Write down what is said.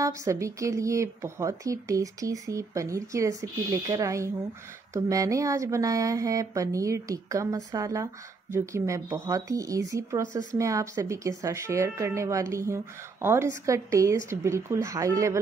आप सभी के लिए बहुत ही टेस्टी सी पनीर की रेसिपी लेकर आई हूँ। तो मैंने आज बनाया है पनीर टिक्का मसाला, जो कि मैं बहुत ही इजी प्रोसेस में आप सभी के साथ शेयर करने वाली हूँ और इसका टेस्ट बिल्कुल हाई लेवल।